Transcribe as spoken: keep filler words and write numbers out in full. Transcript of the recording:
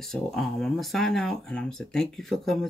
So um, I'm gonna sign out, and I'm gonna say thank you for coming.